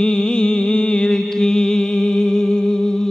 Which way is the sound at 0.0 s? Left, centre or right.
Left.